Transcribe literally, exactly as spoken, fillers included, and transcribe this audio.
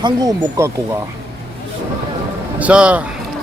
한국은 못 갖고 가. 자.